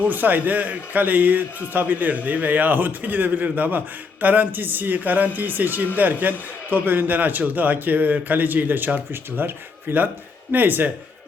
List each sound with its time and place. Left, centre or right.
0.1 s a man's voice: right